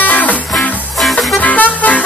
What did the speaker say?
(no speech)